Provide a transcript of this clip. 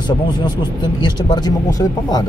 sobą, w związku z tym jeszcze bardziej mogą sobie pomagać.